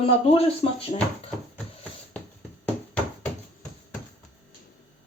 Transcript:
Вона дуже смачненька.